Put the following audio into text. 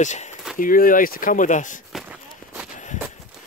He really likes to come with us.